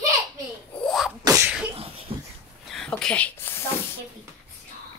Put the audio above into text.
Hit me. Okay. Don't hit me. Stop.